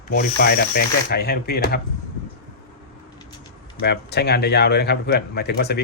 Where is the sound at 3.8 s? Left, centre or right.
Left.